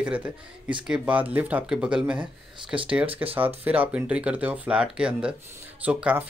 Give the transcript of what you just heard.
रहे थे। इसके बाद लिफ्ट आपके बगल में है, इसके स्टेयर्स के साथ फिर आप एंट्री करते हो फ्लैट के अंदर। सो काफ़ी।